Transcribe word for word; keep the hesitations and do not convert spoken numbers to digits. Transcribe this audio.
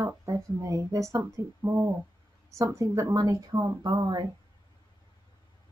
Out there for me. There's something more, something that money can't buy.